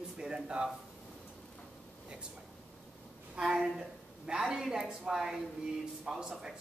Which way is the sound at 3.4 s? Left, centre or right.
Centre.